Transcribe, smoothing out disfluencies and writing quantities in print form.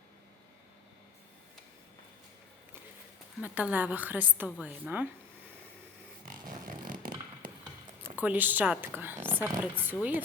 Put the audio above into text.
Металева хрестовина. Коліщатка. Все працює.